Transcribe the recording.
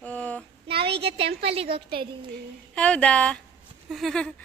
ಓ. ನಾವೀಗ ಟೆಂಪಲಿಗೆ ಹೋಗ್ತಾ ಇದೀವಿ. ಹೌದಾ?